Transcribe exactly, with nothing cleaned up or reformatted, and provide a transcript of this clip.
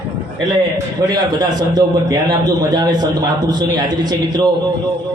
એટલે થોડી વાર બધા શબ્દો ઉપર ધ્યાન આપજો, મજા આવે. સંત મહાપુરુષોની હાજરી છે મિત્રો.